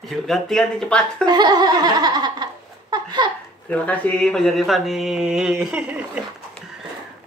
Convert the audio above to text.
Yuk, ganti-ganti cepat. Terima kasih Fajar Divani.